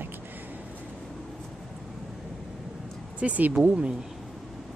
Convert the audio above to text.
Tu sais, c'est beau, mais.